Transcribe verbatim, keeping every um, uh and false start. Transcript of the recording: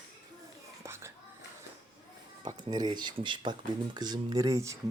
Bak. Bak nereye çıkmış. Bak benim kızım nereye çıkmış.